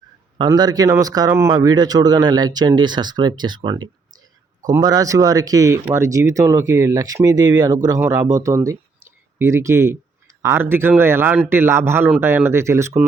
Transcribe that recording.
అందరికీ నమస్కారం. మా వీడియో చూడగానే లైక్ చేయండి, సబ్స్క్రైబ్ చేసుకోండి. కుంభరాశి వారికి వారి జీవితంలోకి లక్ష్మీదేవి అనుగ్రహం రాబోతోంది. వీరికి ఆర్థికంగా ఎలాంటి లాభాలు ఉంటాయన్నది తెలుసుకుందాం.